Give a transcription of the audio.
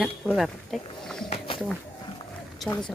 পুরো ব্যাপারটাই। তো চলো।